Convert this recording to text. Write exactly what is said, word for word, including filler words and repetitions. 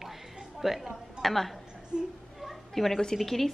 But Emma, you wanna go see the kitties?